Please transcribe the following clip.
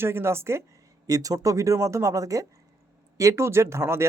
কিন্তু আজকে এই ছোট্ট ভিডিওর মাধ্যমে আপনাদেরকে A to Z ধারণা দেওয়ার।